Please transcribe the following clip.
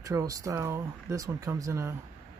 Retro style. This one comes in a